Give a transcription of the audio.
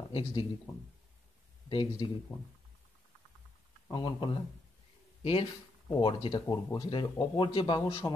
X degree কোণ, এটা x degree কোণ অঙ্কন করলাম। এরপর যেটা করব সেটা অপর যে বাহুর সমান।